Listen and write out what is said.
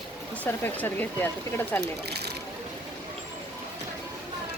Surf Excel घेते आता, तिकडे चालले बघा.